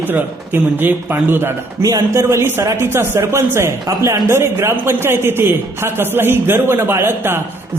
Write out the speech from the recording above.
मित्र ते म्हणजे पांडू दादा. मी अंतरवाली सराटीचा सरपंच आहे. आपल्या अंढोरे ग्रामपंचायत येथे हा कसलाही गर्व न बाळगता.